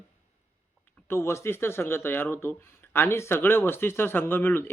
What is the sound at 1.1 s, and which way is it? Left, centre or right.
Speech, left.